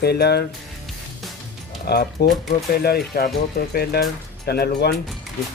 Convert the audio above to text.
Propeller, port propeller, starboard propeller, tunnel 1. This